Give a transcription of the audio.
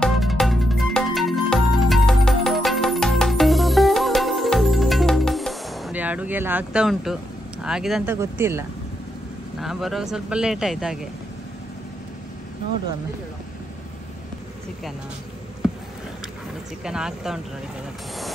ನೋಡಿ ಅಡುಗೆ ಎಲ್ಲ ಆಗ್ತಾ ಉಂಟು, ಆಗಿದೆ ಅಂತ ಗೊತ್ತಿಲ್ಲ. ನಾ ಬರುವಾಗ ಸ್ವಲ್ಪ ಲೇಟ್ ಆಯ್ತು ಹಾಗೆ. ನೋಡುವ ಚಿಕನ್ ಆಗ್ತಾ ಉಂಟು ನೋಡಿ.